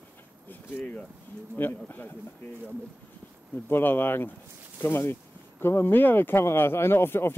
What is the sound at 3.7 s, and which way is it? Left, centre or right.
Speech, left.